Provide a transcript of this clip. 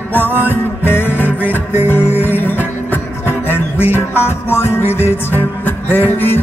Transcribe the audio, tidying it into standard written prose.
One everything, and we are one with it. There is.